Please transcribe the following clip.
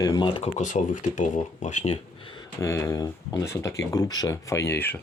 Mat kokosowych typowo właśnie. One są takie grubsze, fajniejsze.